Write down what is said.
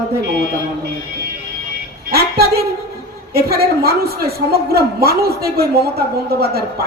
মমতা বন্দ্যোপাধ্যায়। একটা দিন এখানের মানুষ নয়, সমগ্র মানুষ দেখবে মমতা বন্দ্যোপাধ্যায়ের।